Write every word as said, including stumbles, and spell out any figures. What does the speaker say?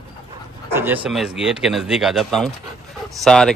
तो जैसे मैं इस गेट के नज़दीक आ जाता हूँ, सारे।